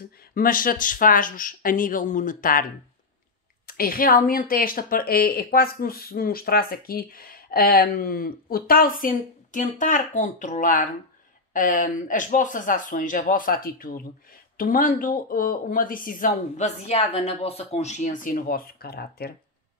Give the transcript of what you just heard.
mas satisfaz-vos a nível monetário. E realmente é quase como se mostrasse aqui o tal tentar controlar as vossas ações, a vossa atitude, tomando uma decisão baseada na vossa consciência e no vosso caráter.